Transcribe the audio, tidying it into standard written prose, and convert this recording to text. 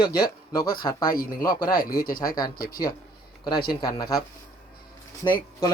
อกเยอะเราก็ขัดปลายอีกหนึ่งรอบก็ได้ หรือจะใช้การเก็บเชือกก็ได้เช่นกันนะครับ ในกร